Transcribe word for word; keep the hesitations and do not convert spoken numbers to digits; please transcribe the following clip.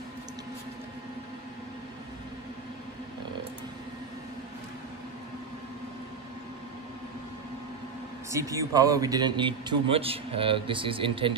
Uh, C P U power, we didn't need too much. Uh, this is intended.